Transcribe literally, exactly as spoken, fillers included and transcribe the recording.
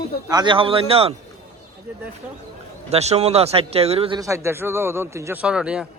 আজি হব জান দেড়শো মতো ষাট টাকা করে বেশি, ষাট দেড়শো তিনশো ছশো টাকা।